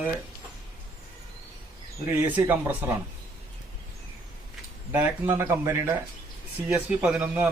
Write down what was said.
ഒരു AC കംപ്രസറാണ്. ഡാക് എന്ന് പറഞ്ഞ കമ്പനിയുടെ CSP 11.